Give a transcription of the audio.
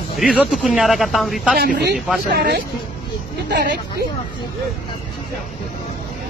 Ry zao tokony niaraka tamin'ny ry tatsy dia voadépasse. Ty taraiky ty.